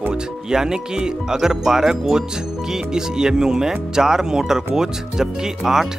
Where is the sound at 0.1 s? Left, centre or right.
Centre.